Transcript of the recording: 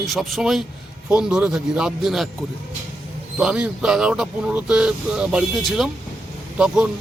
সবসময় ফোন ধরে থাকি রাত দিন এক করে। তো আমি 11টা 15-তে বাড়িতে ছিলাম, তখন।